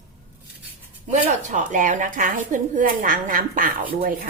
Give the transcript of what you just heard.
เมื่อเราเฉาะแล้วนะคะ ให้เพื่อนๆล้างน้ำเปล่าด้วยค่ะ